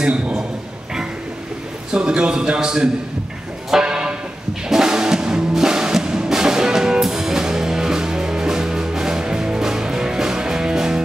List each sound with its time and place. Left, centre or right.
0.0 s a man's voice: right
1.9 s a man's voice: centre
3.8 s a sound: centre
4.6 s music: centre